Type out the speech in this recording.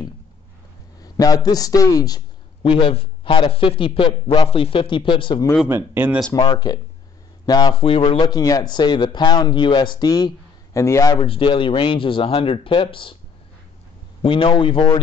Now at this stage, we have had a 50 pip, roughly 50 pips of movement in this market. Now if we were looking at, say, the pound USD and the average daily range is 100 pips, we know we've already